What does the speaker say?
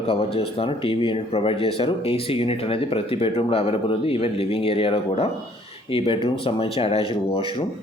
Cover చేస్తున్నాను. TV unit provide చేశారు. AC unit అనేది ప్రతి బెడ్రూమ్లో అవైలబుల్ ఉంది. ఈవెన్ లివింగ్ ఏరియాలో కూడా. ఈ బెడ్రూమ్కి సంబంధించి అటాచ్డ్ వాష్రూమ్.